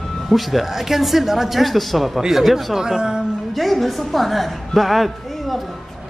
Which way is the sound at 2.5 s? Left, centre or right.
Centre.